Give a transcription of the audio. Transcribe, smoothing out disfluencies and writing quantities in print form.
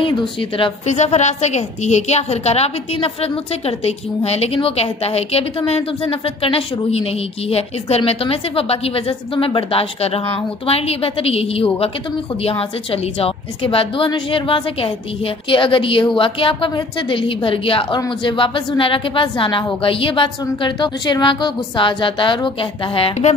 दूसरी तरफ फिजा फराज से कहती है कि आखिरकार आप इतनी नफरत मुझसे करते क्यों हैं, लेकिन वो कहता है कि अभी तो मैंने तुमसे नफरत करना शुरू ही नहीं की है, इस घर में तो मैं सिर्फ अब्बा की वजह से तुम्हें बर्दाश्त कर रहा हूँ, तुम्हारे लिए बेहतर यही होगा कि तुम खुद यहाँ से चली जाओ। इसके बाद दुआ नौशेरवां से कहती है कि अगर ये हुआ कि आपका मुझसे दिल ही भर गया और मुझे वापस जुनैरा के पास जाना होगा। ये बात सुनकर तो नौशेरवां को गुस्सा आ जाता है और वो कहता है मैं